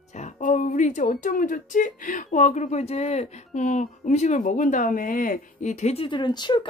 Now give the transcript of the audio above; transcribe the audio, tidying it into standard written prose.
자, 우리 이제 어쩌면 좋지? 와, 그리고 이제 음식을 먹은 다음에 이 돼지들은 치울까?